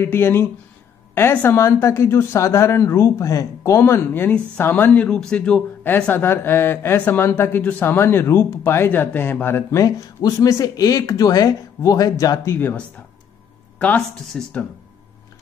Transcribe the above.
यानी असमानता के जो साधारण रूप हैं, कॉमन यानी सामान्य रूप से जो असमानता के जो सामान्य रूप पाए जाते हैं भारत में, उसमें से एक जो है वो है जाति व्यवस्था, कास्ट सिस्टम।